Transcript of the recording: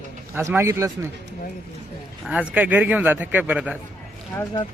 आज मागितलंच नाही. आज काय घरी घेऊन जात काय परत आज? आज.